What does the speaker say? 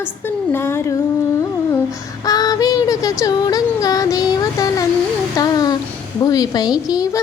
వస్తున్నారు. ఆ వేడుక చూడంగా దేవతలంతా భువిపైకి.